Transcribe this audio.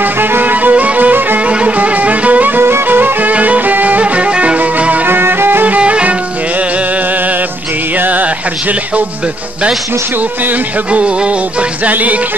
يا بلي يا حرج الحب باش نشوف المحبوب غزاليك.